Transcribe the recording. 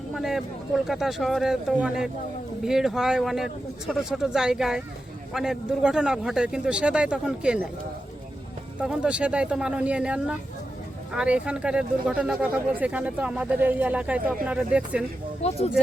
মানে কলকাতা শহরে তো অনেক ভিড় হয়, অনেক ছোট ছোট জায়গায় অনেক দুর্ঘটনা ঘটে, কিন্তু সে দায় তখন কে নেয়? তখন তো সে দায় তো মাননীয় নেন না। আর এখানকার দুর্ঘটনার কথা বলছে, এখানে তো আমাদের এই এলাকায় তো আপনারা দেখছেন।